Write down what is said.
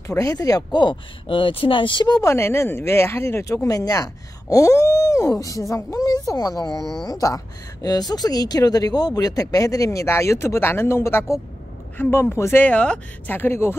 해드렸고, 지난 15번에는 왜 할인을 조금 했냐? 오, 신상품이 있어가지고. 자, 쑥쑥 2kg 드리고 무료 택배 해드립니다. 유튜브 나는 농부다 꼭 한번 보세요. 자, 그리고.